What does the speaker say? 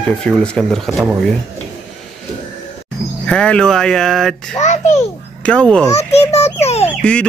कि फ्यूल इसके अंदर ख़त्म हो गया। हेलो आयत, क्या हुआ? ईद।